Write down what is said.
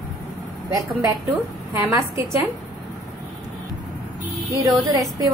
Welcome back to Hema's kitchen. ఈరోజు recipe.